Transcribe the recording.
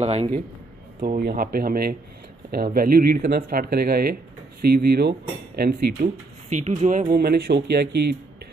लगाएंगे तो यहाँ पे हमें वैल्यू रीड करना स्टार्ट करेगा ये C0 and C2। C2 जो है वो मैंने शो किया कि।